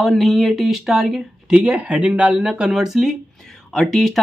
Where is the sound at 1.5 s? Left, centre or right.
Right.